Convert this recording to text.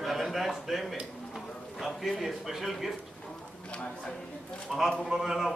Valentine's day में आपके लिए special gift Maha Kumbh Mela.